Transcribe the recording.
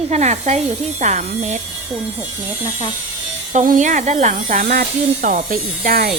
ขนาดไซส์อยู่ที่ 3 เมตรคูณ6เมตรนะคะ ตรงเนี้ยด้านหลังสามารถยื่นต่อไปอีกได้